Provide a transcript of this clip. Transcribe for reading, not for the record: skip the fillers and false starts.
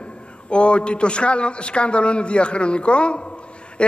ότι το σκάνδαλο είναι διαχρονικό.